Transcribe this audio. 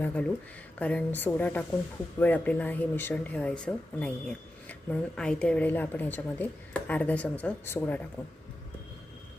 घालू, कारण सोडा टाकून खूप वेळ आपल्याला हे मिश्रण ठेवायचं नाही आहे, म्हणून आयत्या वेळेला आपण याच्यामध्ये अर्धा चमचा सोडा टाकू.